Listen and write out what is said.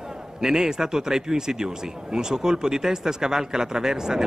Nenè è stato tra i più insidiosi. Un suo colpo di testa scavalca la traversa del